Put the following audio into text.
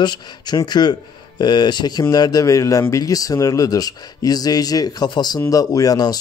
Çünkü çekimlerde verilen bilgi sınırlıdır. İzleyici kafasında uyanan